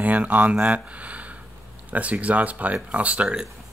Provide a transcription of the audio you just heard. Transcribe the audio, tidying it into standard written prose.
Hand on that. That's the exhaust pipe. I'll start it.